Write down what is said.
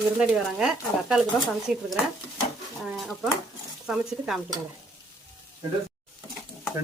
விருந்தாடி வராங்க. எங்கள் அக்காளுக்கு தான் சமைச்சிட்டு இருக்கிறேன். அப்புறம் சமைச்சிட்டு காமிக்கிறேங்க.